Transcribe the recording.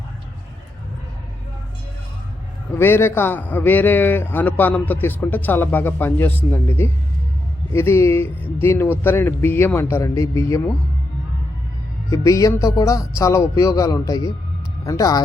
వేరే అనుపానంతో తీసుకుంటే చాలా బాగా పనిచేస్తుందండి ఇది. దీన్ని ఉత్తరేణి బియ్యం అంటారండి. బియ్యము, ఈ బియ్యంతో కూడా చాలా ఉపయోగాలు ఉంటాయి. అంటే.